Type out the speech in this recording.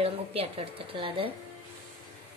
വെള്ളം കുപ്പിയാട്ടോ എടുത്തിട്ടുള്ളത്.